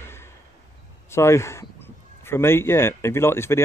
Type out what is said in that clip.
So, for me, yeah, if you like this video,